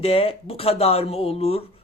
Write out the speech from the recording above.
De bu kadar mı olur?